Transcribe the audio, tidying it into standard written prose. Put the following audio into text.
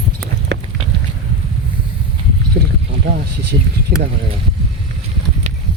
Sili kapang ta, sisi sisi da.